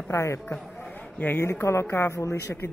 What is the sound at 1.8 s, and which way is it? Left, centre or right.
Speech, left.